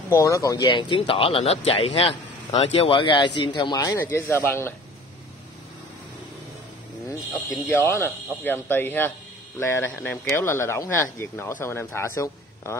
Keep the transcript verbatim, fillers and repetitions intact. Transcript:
Bô nó còn vàng chứng tỏ là nó chạy ha. Ở chế quả ga zin theo máy nè, chế ra băng nè. Ừ, ốc chỉnh gió nè, ốc gam ti ha. Le đây anh em kéo lên là đóng ha, việc nổ xong anh em thả xuống. Đó.